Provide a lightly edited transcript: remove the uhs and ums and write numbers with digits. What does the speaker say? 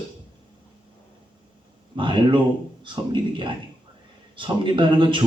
말로 섬기는 게 아니고 섬긴다는 건.